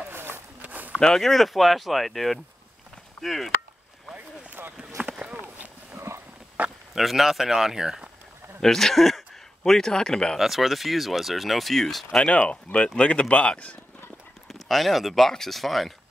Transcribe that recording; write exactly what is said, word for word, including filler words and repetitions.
No, give me the flashlight, dude. Dude. There's nothing on here. There's. What are you talking about? That's where the fuse was. There's no fuse. I know, but look at the box. I know, the box is fine.